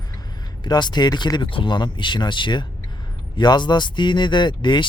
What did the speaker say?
Biraz tehlikeli bir kullanım işin açığı. Yaz lastiğini de değiş.